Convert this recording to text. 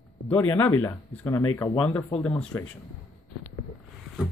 Dorian Avila is going to make a wonderful demonstration.